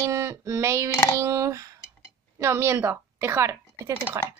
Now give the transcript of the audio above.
Maybelline. No, miento. Tejar. Este es Tejar.